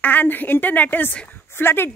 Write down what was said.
And internet is flooded.